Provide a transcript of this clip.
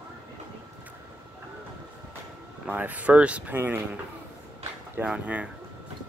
My first painting down here.